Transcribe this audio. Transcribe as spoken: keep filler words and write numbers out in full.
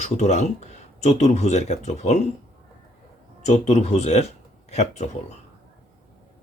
সুতরাং চতুর্ভুজের ক্ষেত্রফল, চতুর্ভুজের ক্ষেত্রফল।